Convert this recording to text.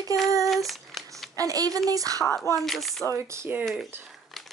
Stickers. And even these heart ones are so cute.